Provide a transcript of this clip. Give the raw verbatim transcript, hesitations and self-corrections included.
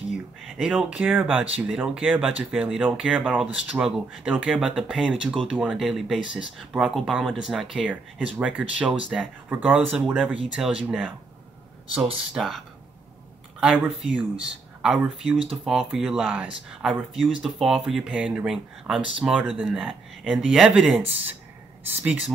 You. They don't care about you. They don't care about your family. They don't care about all the struggle. They don't care about the pain that you go through on a daily basis. Barack Obama does not care. His record shows that, regardless of whatever he tells you now. So stop. I refuse. I refuse to fall for your lies. I refuse to fall for your pandering. I'm smarter than that. And the evidence speaks